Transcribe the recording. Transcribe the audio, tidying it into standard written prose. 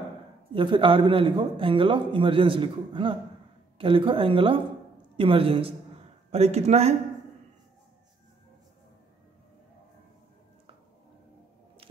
या फिर आर भी ना लिखो, angle of emergence लिखो, है ना। क्या लिखो, angle of emergence. और ये कितना है?